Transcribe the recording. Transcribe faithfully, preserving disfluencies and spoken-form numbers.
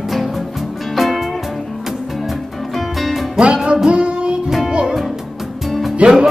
When I ruled the world, you.